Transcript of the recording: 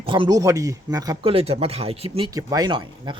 ความรู้พอดีนะครับ ก็เลยจะมาถ่ายคลิปนี้เก็บไว้หน่อยนะ